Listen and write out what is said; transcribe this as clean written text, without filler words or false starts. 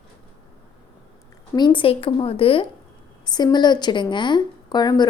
மீன் சேர்க்கும் போது சிம்மில் வச்சுடுங்க. குழம்பு.